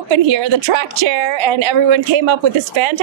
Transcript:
Open here, the track chair, and everyone came up with this fantastic.